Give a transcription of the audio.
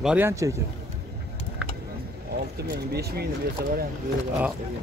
Variantchi aka? 6000, 5000 bersa variant berib.